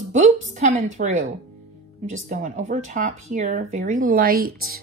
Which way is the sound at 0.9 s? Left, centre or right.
Right.